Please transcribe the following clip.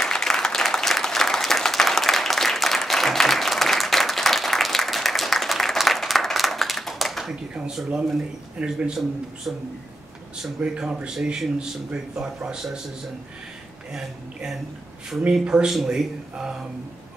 Thank you, Councillor Lum, and there's been some great conversations, some great thought processes, and for me personally,